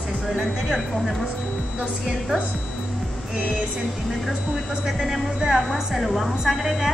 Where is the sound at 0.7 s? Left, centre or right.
Centre.